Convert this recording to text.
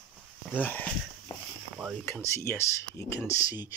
Well, you can see, yes, you can see.